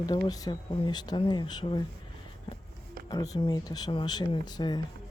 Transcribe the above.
Удовольствие повні штани, якщо ви розумієте, що машини — це.